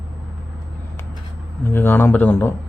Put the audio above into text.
നിങ്ങൾക്ക് കാണാൻ പറ്റുന്നുണ്ടോ?